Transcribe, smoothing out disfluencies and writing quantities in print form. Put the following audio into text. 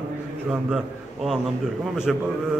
Şu anda o anlamda yok. Ama mesela